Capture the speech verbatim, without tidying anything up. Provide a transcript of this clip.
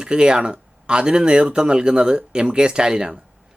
നിൽക്കുകയാണ്. അതിന് നേതൃത്വം നൽകുന്നത് എം കെ സ്റ്റാലിനാണ്.